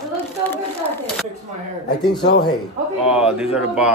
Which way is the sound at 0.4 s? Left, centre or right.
Centre.